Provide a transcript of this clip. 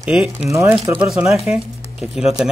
Y nuestro personaje, que aquí lo tenemos.